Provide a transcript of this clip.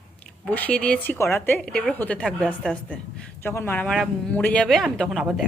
বসিয়ে দিয়েছি কড়াতে, এটা এবার হতে থাকবে আস্তে আস্তে। যখন মারা মারা মরে যাবে আমি তখন আবার।